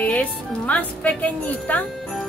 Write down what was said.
Es más pequeñita.